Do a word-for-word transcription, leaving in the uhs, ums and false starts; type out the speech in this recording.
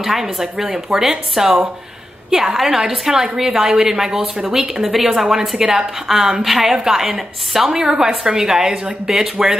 Time is like really important. So yeah, I don't know, I just kind of like reevaluated my goals for the week and the videos I wanted to get up. Um, but I have gotten so many requests from you guys. You're like, bitch, where